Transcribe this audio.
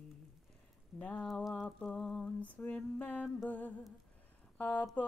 Now our bones remember, our bones.